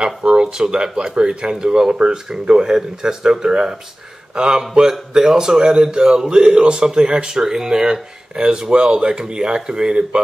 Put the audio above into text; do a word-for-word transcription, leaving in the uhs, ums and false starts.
App World so that BlackBerry ten developers can go ahead and test out their apps. Um, but they also added a little something extra in there as well that can be activated by